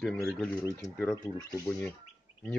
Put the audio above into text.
Регулирую температуру, чтобы они не